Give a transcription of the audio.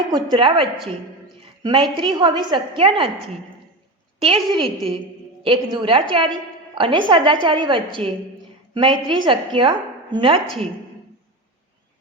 કૂતરા વચ્ચે મૈત્રી હોવી શક્ય નથી, તે જ રીતે એક દુરાચારી અને સદાચારી વચ્ચે મૈત્રી શક્ય નથી.